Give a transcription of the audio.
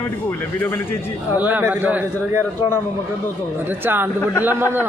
വേണ്ടി പോവില്ല ഫിലോമിന ചേച്ചി. അതല്ല, മറ്റേ ക്യാരക്ടറാണ് അമ്മമ്മക്ക് തോന്നുന്നത്. മറ്റേ ചാന്ത് പൊട്ടിലമ്മ.